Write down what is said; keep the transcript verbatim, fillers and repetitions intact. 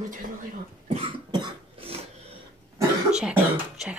Let me turn the light on. Check, check.